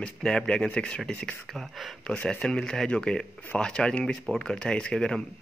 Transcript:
Snapdragon 636 का processor मिलता है जो कि फास्ट चार्जिंग भी सपोर्ट करता है। इसके अगर हम